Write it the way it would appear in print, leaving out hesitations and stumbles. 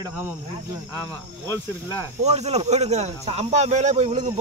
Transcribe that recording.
ஆமாம். ஆமா, ஹோல்ஸ் இருக்குல்ல, ஹோல்ஸ்ல போயிடுங்க. அம்பா மேலே போய் விழுங்க.